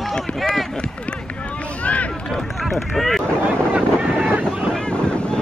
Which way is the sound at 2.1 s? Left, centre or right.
Centre.